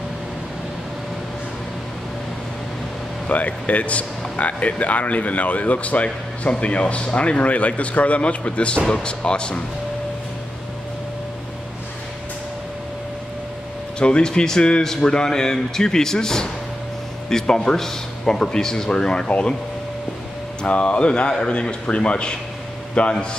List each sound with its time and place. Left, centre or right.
3.3 s speech: left
8.8 s a man's voice: centre
13.9 s speech: left
20.6 s a man's voice: left